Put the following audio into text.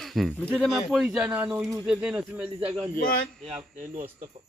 Mi seh dem a police and no use if dem nuh smell this a ganja. Man. They know stuff up.